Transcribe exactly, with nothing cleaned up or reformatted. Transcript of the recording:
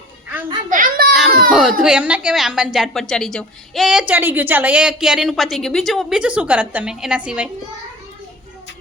આંબો. તો એમ ના કહેવાય આંબાના ઝાડ પર ચડી જાઉં. એ એ ચડી ગયું. ચાલો, એ કેરીનું પતી ગયું. બીજું બીજું શું કરત તમે એના સિવાય?